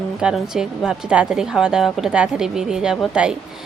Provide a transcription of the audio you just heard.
কারণ সে ভাবছি তাড়াতাড়ি খাওয়া দাওয়া করে তাড়াতাড়ি বেরিয়ে যাব তাই।